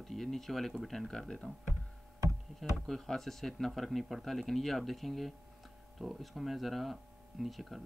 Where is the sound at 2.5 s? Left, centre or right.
Centre.